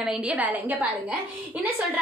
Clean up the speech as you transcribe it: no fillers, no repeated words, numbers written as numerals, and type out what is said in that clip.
வேண்டிய வேலை. இங்க பாருங்க என்ன சொல்றாங்க.